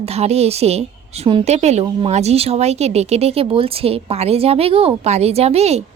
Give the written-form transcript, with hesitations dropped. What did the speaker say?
ধারে এসে শুনতে পেল মাঝি সবাইকে ডেকে ডেকে বলছে, পারে যাবে গো, পারে যাবে।